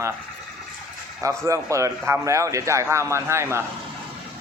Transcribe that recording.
ถ้าเครื่องเปิดทำแล้ว เดี๋ยวจ่ายค่ามันให้มา